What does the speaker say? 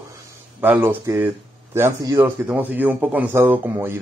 A los que te han seguido, a los que te hemos seguido un poco, nos ha dado como